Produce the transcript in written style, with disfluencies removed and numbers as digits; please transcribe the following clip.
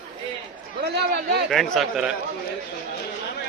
Friends ಹಾಕ್ತಾರೆ.